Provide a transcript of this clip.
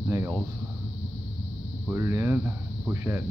nails. Put it in, push that